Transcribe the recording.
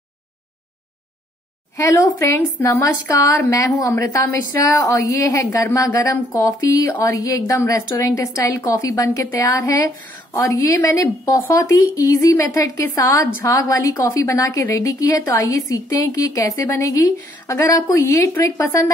Hello friends, नमस्कार। मैं हूं अमृता मिश्रा और ये है गर्मा गर्म कॉफी और ये एकदम restaurant style coffee बन के तैयार है। और ये मैंने बहुत ही इजी मेथड के साथ झाग वाली कॉफी बना के रेडी की है। तो आइए सीखते हैं कि ये कैसे बनेगी। अगर आपको ये ट्रिक पसंद